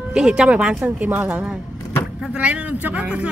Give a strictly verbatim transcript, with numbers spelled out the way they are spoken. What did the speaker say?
គេរៀបចំឲ្យបានសិនគេមកឡើយហើយ ថាតម្លៃនឹងចុក។